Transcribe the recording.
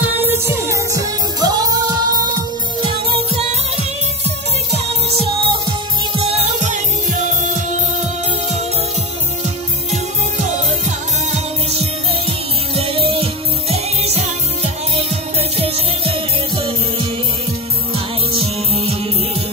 爱情。